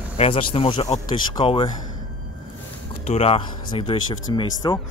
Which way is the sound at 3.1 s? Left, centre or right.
Left.